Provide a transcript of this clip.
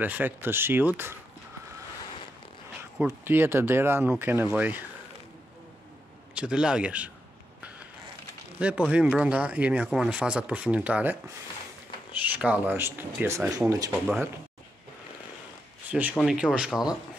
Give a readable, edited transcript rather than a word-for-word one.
Efekt të shiut, kur ti je te dera nuk ke nevojë që të lagesh. Dhe po hyjmë brenda, jemi akoma në fazat përfundimtare. Shkalla është pjesa e fundit që po bëhet. Si e shikoni, kjo është shkalla.